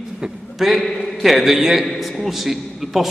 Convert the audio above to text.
Per chiedergli, scusi, posso